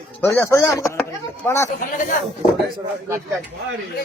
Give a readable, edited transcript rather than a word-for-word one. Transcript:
সরে যা, সরে যা, বাড়া।